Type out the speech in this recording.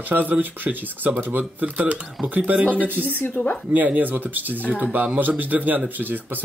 Trzeba zrobić przycisk, zobacz, bo creepery nie Złoty przycisk YouTube'a? Nie, nie złoty przycisk YouTube'a, może być drewniany przycisk, pasuje.